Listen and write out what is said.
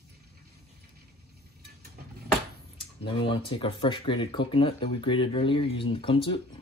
And then we want to take our fresh grated coconut that we grated earlier using the Kumchut.